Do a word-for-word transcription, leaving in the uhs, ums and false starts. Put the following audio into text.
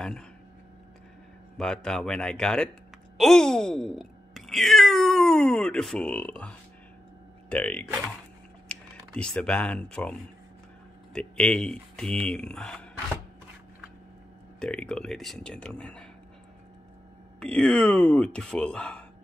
But uh, when I got it, oh, beautiful. There you go. This is the van from the A-Team. There you go, ladies and gentlemen. Beautiful.